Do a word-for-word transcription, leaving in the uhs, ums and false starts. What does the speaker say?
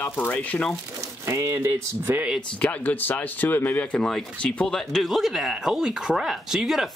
operational, and it's very, it's got good size to it. Maybe I can like, so you pull that, dude, look at that. Holy crap. So you get a